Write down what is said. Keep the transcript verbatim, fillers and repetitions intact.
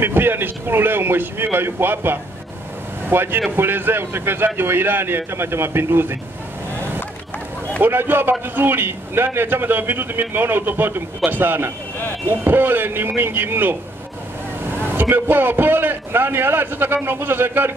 Pia nishukuru leo mheshimiwa yuko hapa kwa ajili ya kuelezea utekelezaji wa ilani ya Chama cha Mapinduzi. Unajua, bahati nzuri ndani ya Chama cha Mapinduzi mimi nimeona utofauti mkubwa sana. Upole ni mwingi mno. Tumekuwa wapole na ni halali sasa kama mnaongoza serikali.